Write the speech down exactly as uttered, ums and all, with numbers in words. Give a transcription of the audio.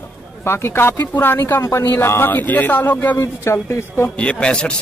बाकी काफी पुरानी कंपनी है, लगभग कितने हाँ, ये साल हो गया अभी चलते इसको? ये पैंसठ।